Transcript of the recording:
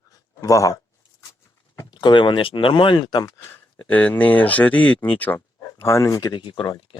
Вага. Коли вони ж нормальні, там не жиріють, нічого. Гарненькі такі кролики.